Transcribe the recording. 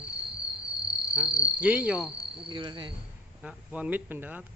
Đó, dí vô nó kêu ra đây. Đó, von mít mình đã.